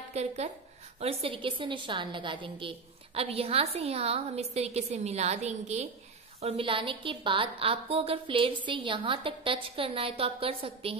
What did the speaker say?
कर कर और इस तरीके से निशान लगा देंगे। अब यहाँ से यहाँ हम इस तरीके से मिला देंगे और मिलाने के बाद आपको अगर फ्लेयर से यहाँ तक टच करना है तो आप कर सकते हैं।